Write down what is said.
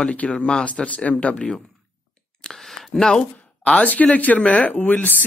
Molecular mass, that's MW. Now आज के lecture में we'll